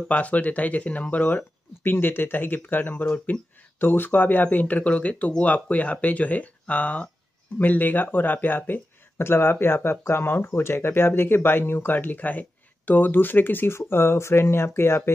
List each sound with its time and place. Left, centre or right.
0.1 s speech: left